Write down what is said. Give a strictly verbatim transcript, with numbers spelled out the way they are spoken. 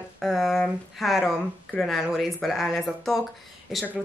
Ö, három különálló részből áll ez a tok, és akkor.